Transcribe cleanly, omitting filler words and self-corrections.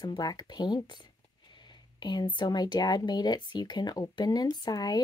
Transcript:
Some black paint. And so my dad made it so you can open inside.